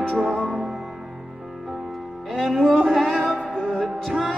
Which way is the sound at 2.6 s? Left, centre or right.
Centre.